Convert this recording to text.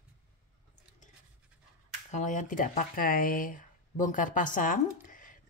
Kalau yang tidak pakai bongkar pasang,